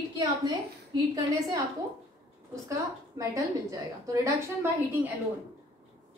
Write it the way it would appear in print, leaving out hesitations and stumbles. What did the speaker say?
Heat किया आपने, heat करने से आपको उसका मेटल मिल जाएगा। तो reduction by heating alone.